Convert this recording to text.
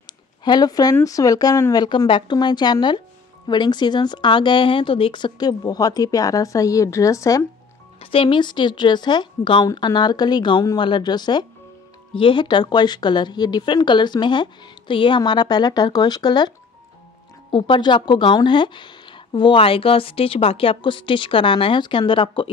Hello friends, welcome and welcome back to my channel. Wedding seasons आ गए हैं तो देख सकते हो बहुत ही प्यारा सा ये ड्रेस है, semi stitch dress है, गाउन अनारकली गाउन वाला ड्रेस है। ये है टर्कॉइश कलर, ये डिफरेंट कलर्स में है। तो ये हमारा पहला टर्कॉइश कलर, ऊपर जो आपको गाउन है वो आएगा स्टिच, बाकी आपको स्टिच कराना है, उसके अंदर आपको।